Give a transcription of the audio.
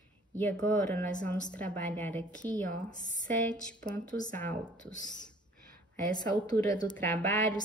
E agora, nós vamos trabalhar aqui, ó, 7 pontos altos. A essa altura do trabalho,